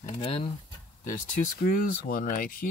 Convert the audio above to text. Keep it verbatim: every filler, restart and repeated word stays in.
And then there's two screws, one right here.